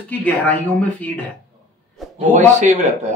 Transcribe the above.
की गहराइयों में फीड है, वो सेव रहता है।